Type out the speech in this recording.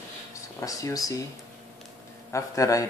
So as you see, after I